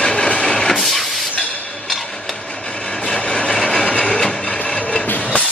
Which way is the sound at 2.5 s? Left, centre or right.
Left.